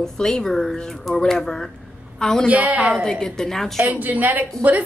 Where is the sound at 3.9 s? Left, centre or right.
Right.